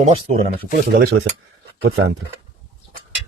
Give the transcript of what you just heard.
Двома ж сторонами, щоб колеса залишилися по центру.